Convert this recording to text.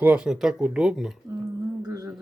Класно, так удобно. Дуже.